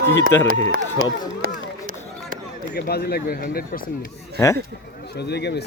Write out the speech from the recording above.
কি তারে সব। একে বাজি লাগবে 100% মিস। হ্যাঁ। সজীবকে মিস।